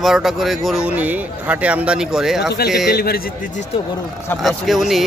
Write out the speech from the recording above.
12টা করে গরু উনি হাটে আমদানি করে। আজকে ডেলিভারি দিচ্ছিস তো গরু। আজকে উনি